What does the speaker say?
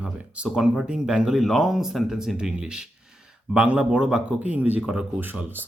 হবে। So converting Bengali long sentence into English, Bangla বড় বাক্যকে ইংরেজি করার কৌশল।